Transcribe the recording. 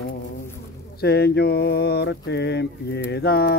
Señor, ten piedad.